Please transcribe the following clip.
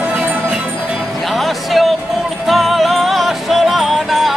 Ya se oculta la solana.